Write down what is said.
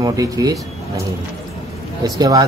मोटी चीज़ नहीं है। इसके बाद।